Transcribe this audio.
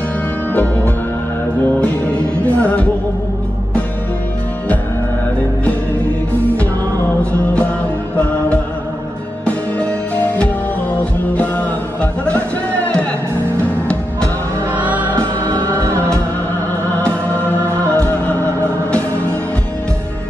뭐하고 있냐고. 나는 지금 여수 밤바다, 여수 밤바다. 다 같이!